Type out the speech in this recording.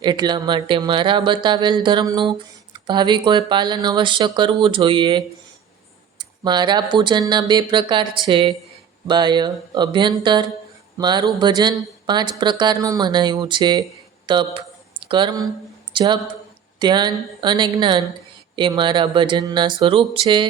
એટલા માટે મારા બતાવેલ ધર્મનું ભાવિકોએ પાલન અવશ્ય કરવું જોઈએ. મારા પૂજનના બે પ્રકાર છે, બાહ્ય, અભ્યંતર. મારું ભજન પાંચ પ્રકારનું મનાયું છે. તપ, કર્મ, જપ, ધ્યાન અને જ્ઞાન એ મારા ભજનના સ્વરૂપ છે.